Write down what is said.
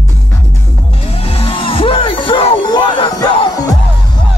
3, 2, 1, let's go!